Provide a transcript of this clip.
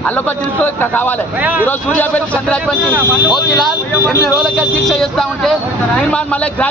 అల్లొక తెలుసు కావాలి. ఈరోజు సూర్యాపేట చెందినటువంటి మోతీలాల్ 8 రోజులకే దీక్ష చేస్తా ఉంటే తీన్మార్ మళ్ళీ.